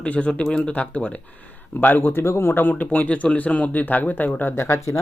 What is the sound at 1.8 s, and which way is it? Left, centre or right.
Speech, left.